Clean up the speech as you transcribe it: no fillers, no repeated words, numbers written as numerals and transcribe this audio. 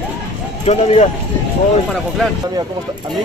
¿Qué onda, amiga? Soy para Joclán. Amiga, ¿cómo está? Amiga.